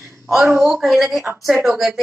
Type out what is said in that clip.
और वो कहीं ना कहीं अपसेट हो गए थे।